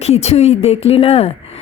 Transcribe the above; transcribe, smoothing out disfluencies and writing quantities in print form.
কিছুই দেখলি না।